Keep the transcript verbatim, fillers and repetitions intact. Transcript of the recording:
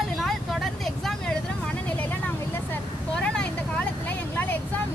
நாள் தொடர்ந்து எக்ஸாம் எழுதுகிற மனநிலையில் நாங்கள் இல்லை சார். கொரோனா இந்த காலத்தில் எங்களால் எக்ஸாம்.